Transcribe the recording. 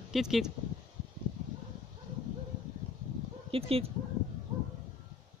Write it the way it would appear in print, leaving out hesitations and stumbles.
Кіць-кіць. Кіць-кіць.